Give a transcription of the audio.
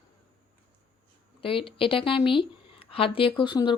তো এটাকে আমি হাত দিয়ে খুব সুন্দর।